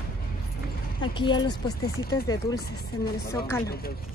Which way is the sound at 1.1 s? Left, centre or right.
Centre.